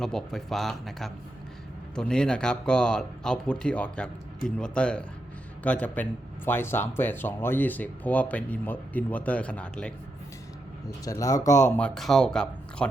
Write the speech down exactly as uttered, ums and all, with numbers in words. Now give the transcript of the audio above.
ระบบไฟฟ้านะครับ ตัวนี้นะครับก็ output ที่ออกจากอินเวอร์เตอร์ ก็จะเป็นไฟ สาม เฟส สองร้อยยี่สิบ เพราะว่าเป็นอินเวอร์เตอร์ขนาดเล็ก เสร็จแล้วก็มาเข้ากับ